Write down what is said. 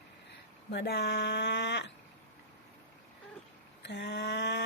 หมอดา ค่ะ